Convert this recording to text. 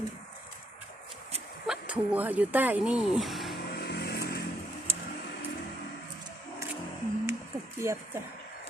มะถั่วอยู่ใต้นี่ กระเจี๊ยบจ้ะ